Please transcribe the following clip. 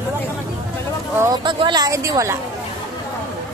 Oh, pag wala, edi wala.